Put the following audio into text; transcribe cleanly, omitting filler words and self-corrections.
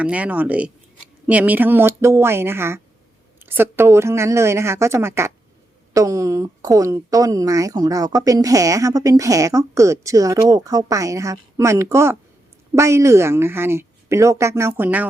แน่นอนเลย เนี่ยมีทั้งมดด้วยนะคะ ศัตรูทั้งนั้นเลยนะคะ ก็จะมากัด ตรงโคนต้นไม้ของเราก็เป็นแผลค่ะพอเป็นแผลก็เกิดเชื้อโรคเข้าไปนะคะ มันก็ ใบเหลืองนะคะเนี่ยเป็นโรครากเน่าโคนเน่า